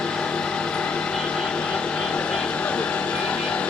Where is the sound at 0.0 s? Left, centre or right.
Left.